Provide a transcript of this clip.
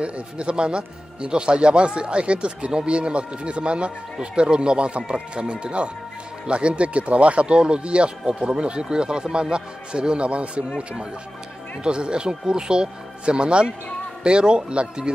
El fin de semana, y entonces hay avance. Hay gentes que no vienen más que el fin de semana, los perros no avanzan prácticamente nada. La gente que trabaja todos los días o por lo menos 5 días a la semana, se ve un avance mucho mayor. Entonces es un curso semanal, pero la actividad.